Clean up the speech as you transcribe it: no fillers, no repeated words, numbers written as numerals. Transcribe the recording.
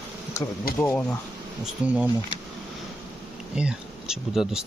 Яка відбудована в основному. І чи буде достатньо.